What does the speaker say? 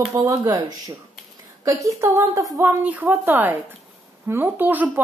Полагающих. Каких талантов вам не хватает? Ну, тоже.